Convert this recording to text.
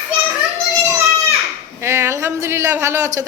হ্যাঁ, আলহামদুলিল্লাহ ভালো আছো।